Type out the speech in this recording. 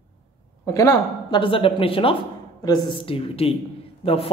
ಓಕೆನಾ? That is the definition of resistivity. The